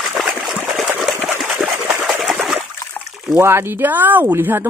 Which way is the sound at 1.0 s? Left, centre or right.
Centre.